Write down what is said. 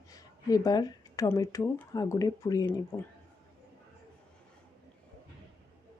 এবার টমেটো আগুনে পুড়িয়ে নিব।